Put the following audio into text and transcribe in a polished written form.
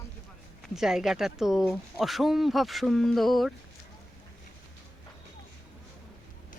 জায়গাটা তো অসম্ভব সুন্দর।